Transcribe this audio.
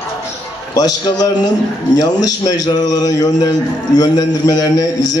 Başkalarının yanlış mecralara yönlendirmelerine izin